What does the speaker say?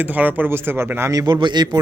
ধরার পর বুঝতে পারবেন। আমি বলবো এই।